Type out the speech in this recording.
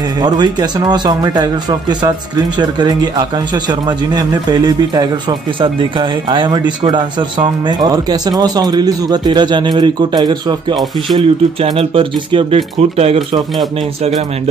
हैं। और वही कैसनोवा सॉन्ग में टाइगर श्रॉफ के साथ स्क्रीन शेयर करेंगे आकांक्षा शर्मा, जिन्हें हमने पहले भी टाइगर श्रॉफ के साथ देखा है I am a disco dancer song में। और Casanova song release होगा 13 जनवरी को टाइगर श्रॉफ के official YouTube channel पर, जिसकी अपडेट खुद टाइगर श्रॉफ ने अपने इंस्टाग्राम हैंडल।